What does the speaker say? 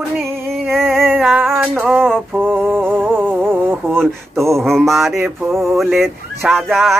নিয়ে আনো ফুল, তোমার ফুলের সাজা।